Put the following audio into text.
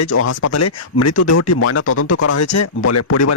ও হাসপাতালে মৃতদেহটি ময়না তদন্ত করা হয়েছে বলে পরিবারের।